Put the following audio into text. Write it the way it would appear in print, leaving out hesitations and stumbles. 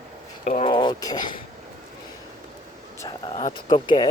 이렇게 자, 두껍게.